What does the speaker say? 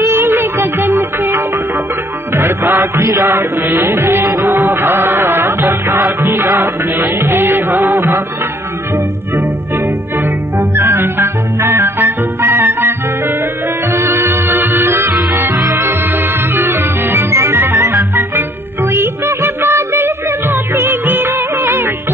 नीले गगन से। बरखा की रात में हे हो हा, बरखा की रात में हे हो हा। कोई कहे बादल से मोती गिरे।